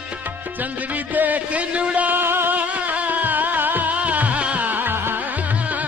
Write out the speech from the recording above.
चंद्री देख लुड़ा।